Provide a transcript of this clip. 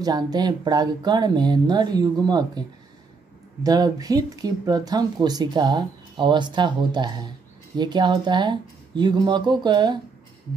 जानते हैं परागकण में नर युग्मक द्रवित की प्रथम कोशिका अवस्था होता है। ये क्या होता है? युग्मकों का।